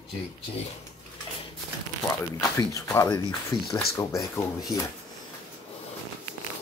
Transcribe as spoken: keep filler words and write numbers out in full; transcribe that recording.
J J. Quality feats, quality feats. Let's go back over here.